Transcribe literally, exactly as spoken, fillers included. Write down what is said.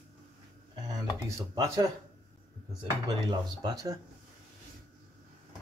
And a piece of butter, because everybody loves butter.